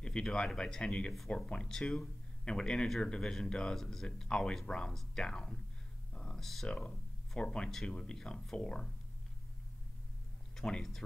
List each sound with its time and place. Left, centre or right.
0.0 s speech: centre
6.1 s a sound: centre
6.4 s speech: centre
7.3 s speech: centre
10.5 s speech: centre